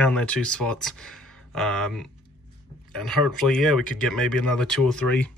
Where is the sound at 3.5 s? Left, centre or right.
Centre.